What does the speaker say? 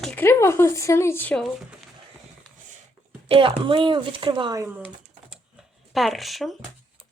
Криво, але це нічого. Ми відкриваємо першим.